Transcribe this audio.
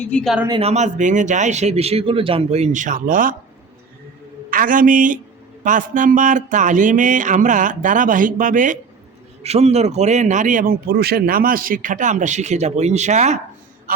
কি কারণে নামাজ ভেঙে যায় সেই বিষয়গুলো জানবো ইনশাআল্লাহ। আগামী 5 নাম্বার তালিমে আমরা ধারাবাহিকভাবে সুন্দর করে নারী এবং পুরুষের নামাজ শিক্ষাটা আমরা শিখে যাব ইনশাআল্লাহ।